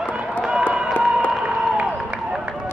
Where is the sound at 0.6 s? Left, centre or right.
Right.